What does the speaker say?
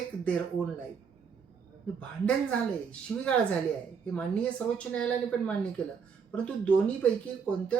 Their own life. भांडण झालंय, शिवीगाळ झाली आहे, हे माननीय सर्वोच्च न्यायालयाने पण मान्य केलं, परंतु दोन्हीपैकी कोणत्या